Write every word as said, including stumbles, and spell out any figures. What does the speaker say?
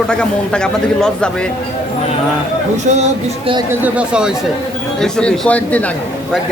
টাকা মন থাকে, আপনাদের কি লস যাবে? দুশো বিশ টাকা কেজি বেচা হয়েছে এই দুশো বিশ। কয়েকদিন আগে। কয়েকদিন।